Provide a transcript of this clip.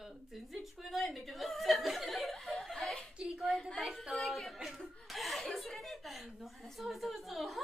全然聞こえないんだけど。聞こえてた人。エスカレーターの話。そうそうそう。